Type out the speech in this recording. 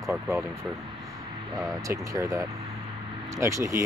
Clark Welding for taking care of that. Actually, he